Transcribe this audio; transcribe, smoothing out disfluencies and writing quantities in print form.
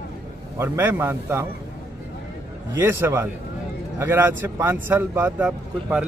और मैं मानता हूं ये सवाल अगर आज से 5 साल बाद आप कोई।